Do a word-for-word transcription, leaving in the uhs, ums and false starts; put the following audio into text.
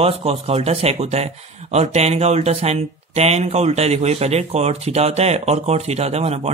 Cos, cos का उल्टा सेक होता है, और टेन का उल्टा साइन, टेन का उल्टा देखो ये पहले कॉट थीटा होता है और कॉट थीटा होता है वन अपॉन।